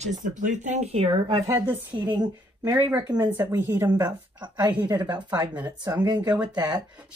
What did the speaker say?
Which is the blue thing here. I've had this heating. Mary recommends that we heat them about, I heat it about 5 minutes. So I'm going to go with that.